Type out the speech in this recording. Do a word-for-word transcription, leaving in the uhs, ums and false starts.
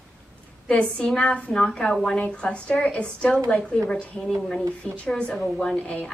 The C M A F knockout one A cluster is still likely retaining many features of a one A.